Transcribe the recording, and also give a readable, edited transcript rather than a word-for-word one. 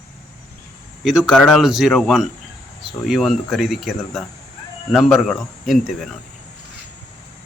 ಇದು ಕರಡಾಲು 01. ಸೊ ಈ ಒಂದು ಖರೀದಿ ಕೇಂದ್ರದ ನಂಬರ್ಗಳು ಇಂತಿವೆ ನೋಡಿ.